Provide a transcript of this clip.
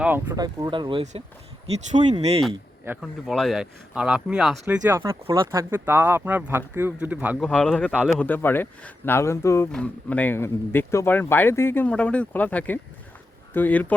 অংশটাই পুরোটা রয়েছে, কিছুই নেই এখন কি বলা যায়। আর আপনি আসলে যে আপনার খোলা থাকবে তা আপনার ভাগ্যে যদি ভাগ্য ভালো থাকে তাহলে হতে পারে, না কিন্তু মানে দেখতেও পারেন। বাইরে থেকে কিন্তু মোটামুটি খোলা থাকে। তো এরপর।